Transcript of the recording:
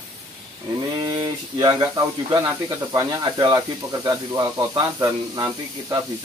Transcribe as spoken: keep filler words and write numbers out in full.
Ini ya nggak tahu juga nanti kedepannya ada lagi pekerjaan di luar kota dan nanti kita bisa.